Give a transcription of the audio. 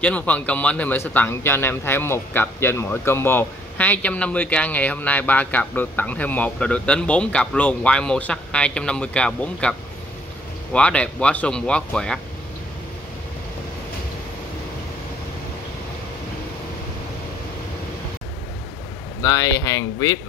Trên một phần comment thì mình sẽ tặng cho anh em thêm một cặp trên mỗi combo. 250k ngày hôm nay 3 cặp được tặng thêm một là được đến 4 cặp luôn. Quai màu sắc 250k 4 cặp. Quá đẹp, quá sung, quá khỏe. Đây hàng VIP.